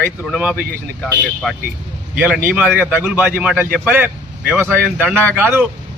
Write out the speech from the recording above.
రైతు రుణమాఫీ చేసింది కాంగ్రెస్ పార్టీ. ఇలా నీ మాదిరిగా దగులు బాజీ మాటలు చెప్పలే. వ్యవసాయం దండా కాదు.